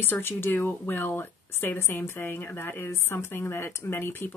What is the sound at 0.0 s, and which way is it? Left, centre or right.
A woman's voice, left.